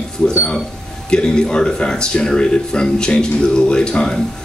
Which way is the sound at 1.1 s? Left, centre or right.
Centre.